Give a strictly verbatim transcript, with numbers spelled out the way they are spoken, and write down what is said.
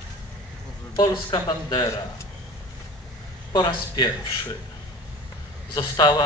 Polska bandera po raz pierwszy została.